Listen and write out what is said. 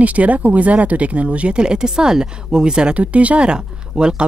اشتراك وزارة تكنولوجيا الاتصال ووزارة التجارة.